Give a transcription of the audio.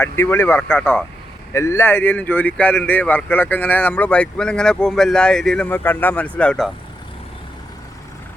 അടിപൊളി വർക്കാട്ടോ. എല്ലാ ഏരിയയിലും ജോലിക്കാരുണ്ട്. വർക്കുകളൊക്കെ ഇങ്ങനെ നമ്മൾ ബൈക്കുമേൽ ഇങ്ങനെ പോകുമ്പോൾ എല്ലാ ഏരിയയിലും നമ്മൾ കണ്ടാൽ മനസ്സിലാവും കേട്ടോ.